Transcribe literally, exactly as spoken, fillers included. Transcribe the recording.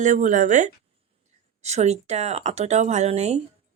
ভুল হবে, শরীরটা অতটাও ভালো নেই।